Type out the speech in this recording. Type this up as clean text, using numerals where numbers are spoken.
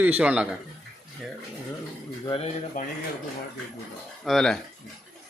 വീശുണ്ടാക്കാൻ. ഇതുപോലെ ഇങ്ങനെ പണി എടുത്ത് കേൾക്കില്ല. അതല്ലേ?